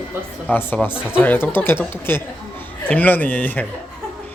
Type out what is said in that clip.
봤어. 봤어, 봤어. 잘 똑똑해, 똑똑해. 딥러닝 AI.